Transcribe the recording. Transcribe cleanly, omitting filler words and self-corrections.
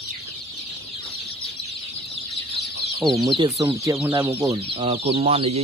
អូមួយទៀតសូមបញ្ជាក់ផងដែរបងប្អូនកូនមាន់ដែលយើង